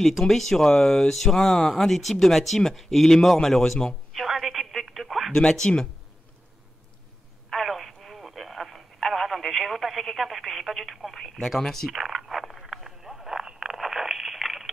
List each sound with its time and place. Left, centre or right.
0.2 s speech: centre
5.7 s speech: left
7.4 s telephone: centre
11.6 s speech: centre
11.9 s frog: centre